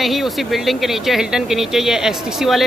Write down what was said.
ही उसी बिल्डिंग के नीचे, हिल्टन के नीचे ये STC वाले।